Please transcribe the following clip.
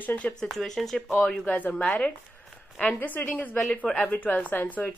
Relationship, situationship, or you guys are married. And this reading is valid for every 12 signs, so it